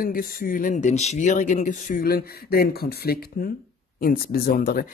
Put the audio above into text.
Gefühlen, den schwierigen Gefühlen, den Konflikten, insbesondere.